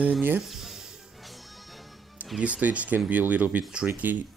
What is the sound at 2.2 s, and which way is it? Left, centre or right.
Music, right.